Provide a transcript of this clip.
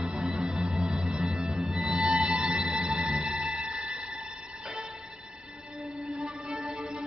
(no speech)